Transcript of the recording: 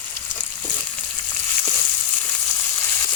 (no speech)